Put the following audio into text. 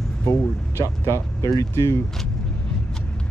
Ford Chop Top 32.